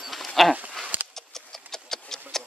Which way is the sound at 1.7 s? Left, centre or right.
Centre.